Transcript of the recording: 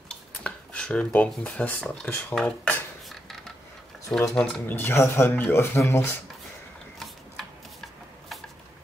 Schön bombenfest abgeschraubt, so dass man es im Idealfall nie öffnen muss.